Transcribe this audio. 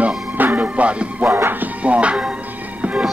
Up in the body where I was born.